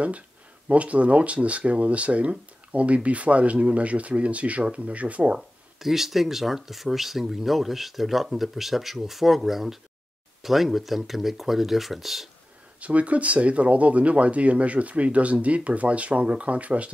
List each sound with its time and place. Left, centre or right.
0.7 s speech: right
5.8 s speech: centre
12.8 s speech: right